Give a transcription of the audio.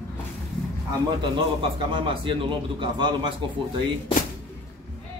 A manta nova para ficar mais macia no lombo do cavalo, mais conforto aí.